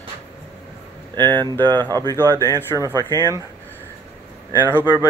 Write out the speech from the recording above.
And I'll be glad to answer them if I can. And I hope everybody